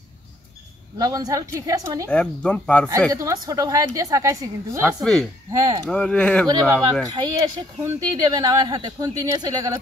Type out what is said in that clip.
লবণ ঝাল ঠিক আছে মানে একদম পারফেক্ট। আজকে তোমার ছোট ভাইয়ের দিয়ে সাকাইছি কিন্তু, বুঝেছো? থাকবি? হ্যাঁ। ওরে ওরে বাবা, খাইয়ে এসে খুন্তি দেবেন আমার হাতে, খুন্তি নিয়ে চলে গেল।